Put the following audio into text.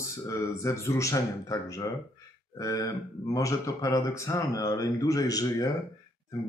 Ze wzruszeniem także. Może to paradoksalne, ale im dłużej żyję, tym